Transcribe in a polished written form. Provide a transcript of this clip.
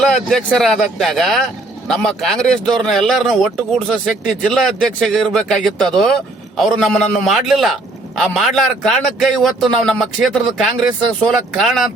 ಅಧ್ಯಕ್ಷರಾದಾಗ ನಮ್ಮ ಕಾಂಗ್ರೆಸ್ದವ್ರನ್ನ ಎಲ್ಲರನ್ನ ಒಟ್ಟುಗೂಡಿಸೋ ಶಕ್ತಿ ಜಿಲ್ಲಾ ಅಧ್ಯಕ್ಷ ಇರಬೇಕಾಗಿತ್ತು. ಅದು ಅವರು ನಮ್ಮನ್ನು ಮಾಡಲಿಲ್ಲ. ಆ ಮಾಡ್ಲಾರ ಕಾರಣಕ್ಕೆ ಇವತ್ತು ನಾವು ನಮ್ಮ ಕ್ಷೇತ್ರದ ಕಾಂಗ್ರೆಸ್ ಸೋಲಕ್ಕೆ ಕಾರಣ.